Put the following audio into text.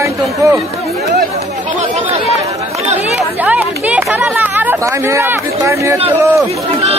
Time tongkho. Time hai, abhi bhi time hai, chalo.